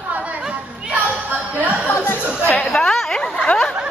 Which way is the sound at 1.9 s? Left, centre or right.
Left.